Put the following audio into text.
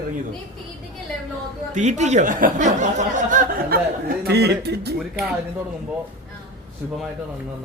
നീ തീറ്റിക്കല്ലേ വ്ലോഗ്? തീറ്റിക്കോ? അല്ല, ഇത് നമ്മള് ഒരു കാര്യം തുടങ്ങുമ്പോ ശുഭമായിട്ട് തുടങ്ങുന്ന.